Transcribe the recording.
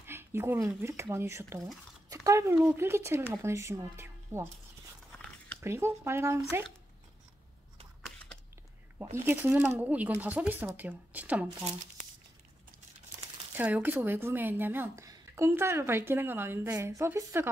이거를 왜 이렇게 많이 주셨다고요? 색깔별로 필기체를 다 보내주신 것 같아요. 우와. 그리고 빨간색. 와, 이게 주문한 거고 이건 다 서비스 같아요. 진짜 많다. 제가 여기서 왜 구매했냐면 공짜를 밝히는 건 아닌데 서비스가